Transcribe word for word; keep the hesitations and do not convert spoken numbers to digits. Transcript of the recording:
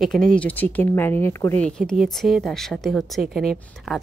এখানে এই যে চিকেন ম্যারিনেট করে রেখে দিয়েছে, তার সাথে হচ্ছে এখানে।